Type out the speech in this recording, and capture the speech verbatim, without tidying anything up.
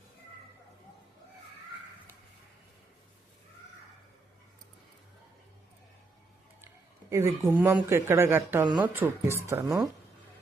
ఇది గుమ్మంకి ఎక్కడ కట్టాలనో చూపిస్తాను.